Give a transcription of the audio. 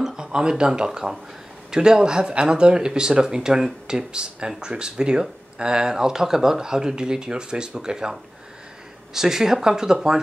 Of ahmeddone.com. Today I'll have another episode of Internet Tips and Tricks video, and I'll talk about how to delete your Facebook account. So if you have come to the point